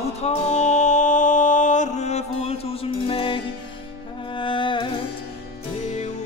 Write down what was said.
Salutare vultus mei et Deus.